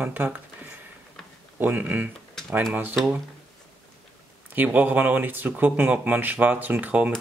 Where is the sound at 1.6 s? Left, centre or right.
Right.